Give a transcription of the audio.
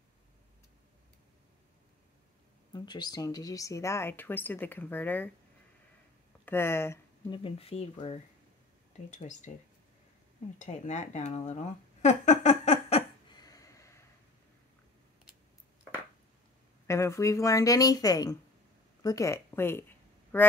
Interesting. Did you see that? I twisted the converter. The nib and feed were, they twisted. I'm gonna tighten that down a little. And if we've learned anything, look at, wait.